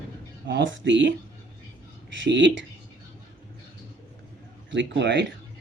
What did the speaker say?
Of the sheet required.